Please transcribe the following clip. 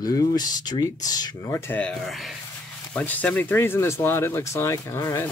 Blue Street Snorter. Bunch of 73s in this lot, it looks like. All right,